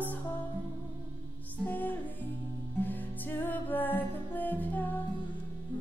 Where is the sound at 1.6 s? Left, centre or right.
Left.